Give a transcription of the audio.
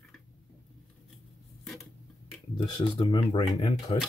This is the membrane input.